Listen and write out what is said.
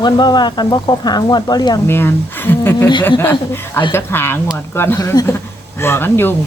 เพิ่นบ่ว่าคันบ่ครบหางวดบ่เลี้ยง แม่น เอาจักหางวดก่อน บอกกันอยู่.